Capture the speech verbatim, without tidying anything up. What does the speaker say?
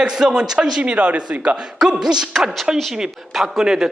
백성은 천심이라 그랬으니까 그 무식한 천심이 박근혜.